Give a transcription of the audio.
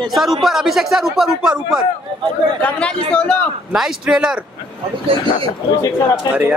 Sir ऊपर, अभिषेक sir ऊपर ऊपर ऊपर। Kangana ji solo. Nice trailer. अरे।